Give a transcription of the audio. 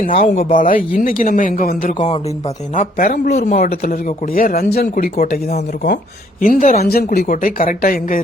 நான் உங்கள் பாலா. இன்னைக்கு நம்ம எங்கே வந்திருக்கோம் அப்படின்னு பார்த்தீங்கன்னா, பெரம்பலூர் மாவட்டத்தில் இருக்கக்கூடிய ரஞ்சன்குடி கோட்டைக்கு தான் வந்திருக்கோம். இந்த ரஞ்சன்குடி கோட்டை கரெக்டாக எங்கே